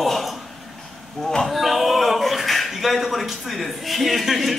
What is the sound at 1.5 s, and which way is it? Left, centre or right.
Speech, centre.